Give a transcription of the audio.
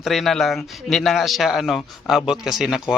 3 na lang. Hindi na nga siya ano, abot kasi nakuha.